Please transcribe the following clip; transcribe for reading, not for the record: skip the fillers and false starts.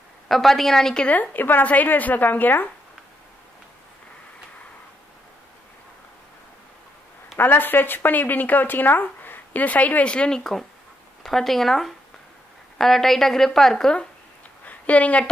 இப்போ பார்த்தீங்கன்னா நிற்கிது. இப்போ நான் சைட்வேஸில் காமிக்கிறேன். நல்லா ஸ்ட்ரெச் பண்ணி இப்படி நிற்க வச்சிங்கன்னா இது சைட்வேஸ்லேயும் நிற்கும். பார்த்தீங்கன்னா நல்லா டைட்டாக க்ரிப்பாக இருக்குது. இதை நீங்கள்